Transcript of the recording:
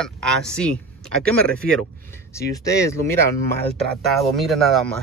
Así. ¿A qué me refiero? Si ustedes lo miran maltratado, miren nada más.